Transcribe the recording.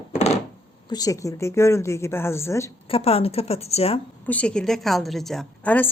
Bu şekilde görüldüğü gibi hazır. Kapağını kapatacağım. Bu şekilde kaldıracağım. Ara.